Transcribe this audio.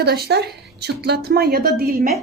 Arkadaşlar çıtlatma ya da dilme.